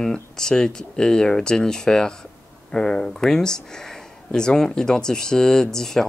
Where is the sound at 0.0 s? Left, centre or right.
Centre.